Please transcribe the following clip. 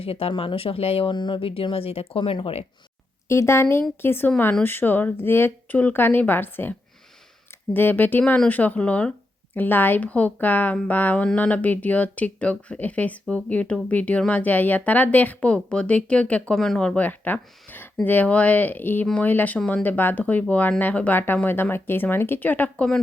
তার মানুষ হলে অন্য ভিডিওর মাঝে এটা কমেন্ট করে। ইদানিং কিছু মানুষর যে চুলকানি বাড়ছে, যে বেটি মানুষ অকলর লাইভ হোকা বা অন্যান্য ভিডিও, টিকটক, ফেসবুক, ইউটিউব ভিডিওর মাঝে আইয়া তারা দেখবো, দেখিও কমেন্ট করবো একটা, যে হয় ই মহিলা সম্বন্ধে বাদ হইব আর নাই হইব আটা ময়দা মাখিয়েছে, মানে কিছু একটা কমেন্ট।